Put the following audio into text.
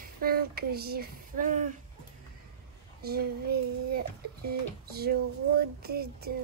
Faim que j'ai faim. Je rôder.